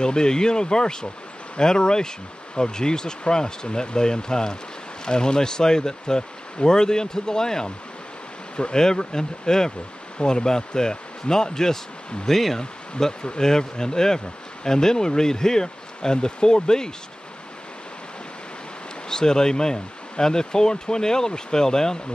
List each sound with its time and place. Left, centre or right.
0.0 s speech: left
8.7 s speech: left
12.3 s speech: centre
13.0 s speech: centre
19.0 s speech: left